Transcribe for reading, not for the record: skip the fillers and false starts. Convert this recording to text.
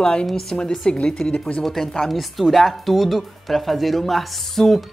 Slime em cima desse glitter e depois eu vou tentar misturar tudo para fazer uma super